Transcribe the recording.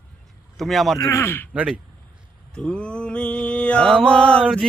তুমি আমার জীবন, রেডি। তুমি আমার।